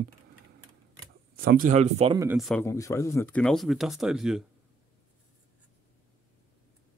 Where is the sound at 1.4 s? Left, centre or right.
Right.